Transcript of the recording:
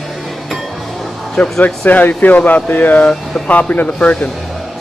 Chuck, would you like to say how you feel about the popping of the firkin?